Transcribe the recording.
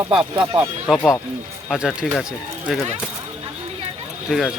Top up, top up. Top up. আচ্ছা ঠিক আছে, রেখে দাও, ঠিক আছে।